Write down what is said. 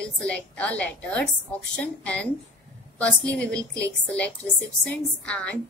Select a letters option and firstly we will click select recipients and